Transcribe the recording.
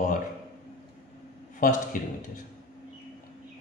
For first kilometer.